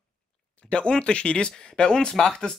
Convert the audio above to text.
Der Unterschied ist, bei uns macht das